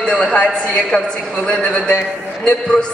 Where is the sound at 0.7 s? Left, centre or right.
Centre.